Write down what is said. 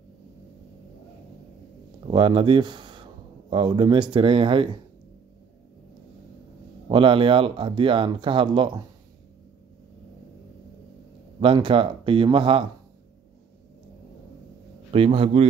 Waa nadiif, waa uu dhammaystiran yahay. Walaalayaal, haddii aan ka hadlo dhanka qiimaha guriga.